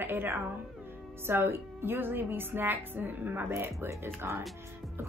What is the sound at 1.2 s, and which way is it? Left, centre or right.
A woman's voice, right.